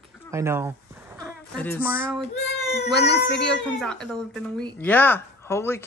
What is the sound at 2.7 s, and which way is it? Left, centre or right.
Speech, left.